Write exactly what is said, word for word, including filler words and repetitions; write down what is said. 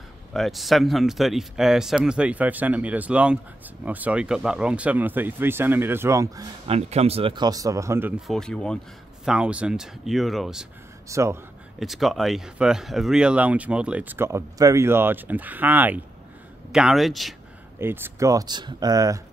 Uh, it's seven hundred thirty, uh, seven hundred thirty-five centimeters long. Oh, sorry, got that wrong. seven hundred thirty-three centimeters wrong, and it comes at a cost of a hundred forty-one thousand euros. So it's got a, for a rear lounge model, it's got a very large and high garage. It's got uh,